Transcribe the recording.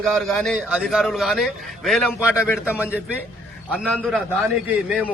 గారు కానీ అధికారులు కానీ వేలం పాట పెడతామని చెప్పి అన్నందున దానికి మేము.